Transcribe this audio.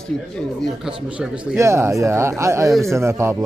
You know, customer service liaison. Yeah, I understand that, Pablo.